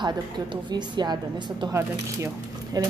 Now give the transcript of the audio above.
Porque eu tô viciada nessa torrada aqui, ó. Ela é